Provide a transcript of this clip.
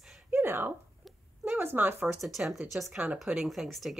You know, that was my first attempt at just kind of putting things together.